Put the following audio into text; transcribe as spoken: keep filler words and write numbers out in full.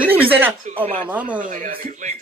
Didn't even say that. Oh, my mama.